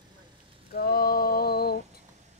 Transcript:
Goat.